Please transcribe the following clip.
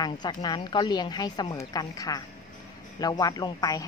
หลังจากนั้นก็เรียงให้เสมอกันค่ะ แล้ววัดลงไป